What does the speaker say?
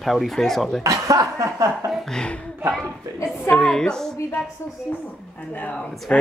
Pouty face all day. Pouty face. It's sad, but we'll be back so soon. I know. It's very